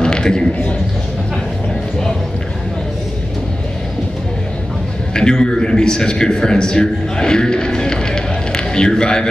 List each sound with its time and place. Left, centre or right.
0.0 s a man's voice: centre
5.1 s a man's voice: centre